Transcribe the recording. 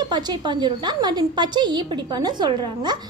பச்சை பஞ்சுருட்டான் மற்றும் பச்சை ஈப்பிடிப்பான்னு சொல்கிறாங்க.